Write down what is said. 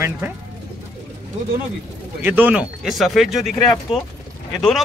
में वो दोनों भी। ये दोनों, ये सफेद जो दिख रहे हैं आपको, ये दोनों।